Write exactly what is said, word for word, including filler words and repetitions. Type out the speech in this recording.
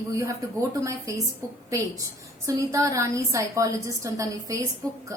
You have to go to my Facebook page, Sunita Rani Psychologist ಅಂತ ನೀವು Facebook.